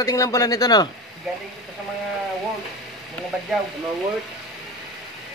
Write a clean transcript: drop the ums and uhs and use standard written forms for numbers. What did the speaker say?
Dating lang pala nito, no? Galing ito sa mga work, mga badyaw. Mga work.